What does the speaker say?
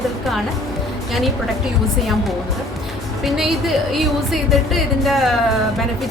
മുതൽക്കാണ് ഞാൻ ഈ product use ചെയ്യാൻ പോകുന്നത്. പിന്നെ ഇത് ഈ യൂസ് ചെയ്തിട്ട് ഇതിന്റെ ബെനിഫിറ്റ്സ്.